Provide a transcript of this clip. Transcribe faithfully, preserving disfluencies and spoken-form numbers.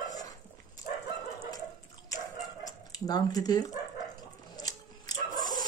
দারুণ খেতে।